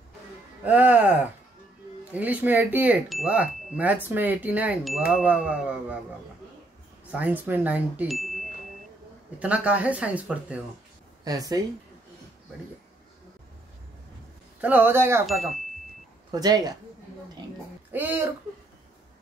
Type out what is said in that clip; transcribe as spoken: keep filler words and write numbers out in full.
English में अट्ठासी, वाह। मैथ्स में नवासी, वाह वाह वाह वाह वाह वाह वाह। साइंस में नब्बे। इतना का है साइंस पढ़ते हो? ऐसे ही। बढ़िया, चलो हो जाएगा आपका काम। हो जाएगा। Thank you. ए रुको।